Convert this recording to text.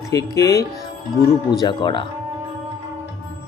থেকে গুরু পূজা করা।